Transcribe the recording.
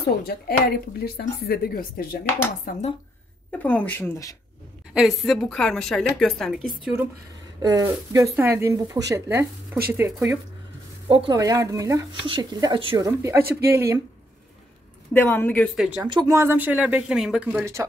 Olacak. Eğer yapabilirsem size de göstereceğim. Yapamazsam da yapamamışımdır. Evet, size bu karmaşayla göstermek istiyorum. Gösterdiğim bu poşetle poşete koyup oklava yardımıyla şu şekilde açıyorum. Bir açıp geleyim. Devamını göstereceğim. Çok muazzam şeyler beklemeyin. Bakın böyle.